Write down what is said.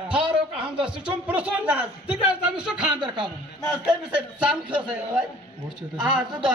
فاروق احمدس تہِ چھُم پرٛژھُن، نہ حظ۔ تِکیٛازِ تٔمِس چھُ خانٛدر کرُن۔ نہ حظ، تٔمِس ہے سَمکھیوس ہے ٲدۍ۔ آ، 2 دۄہ۔